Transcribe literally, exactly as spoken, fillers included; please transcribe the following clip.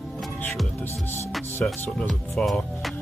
Make sure that this is set so it doesn't fall.